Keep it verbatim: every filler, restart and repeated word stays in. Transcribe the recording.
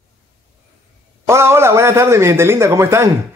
Hola, hola, buenas tardes, mi gente linda, ¿cómo están?